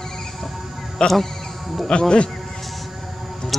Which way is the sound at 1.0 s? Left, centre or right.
Centre.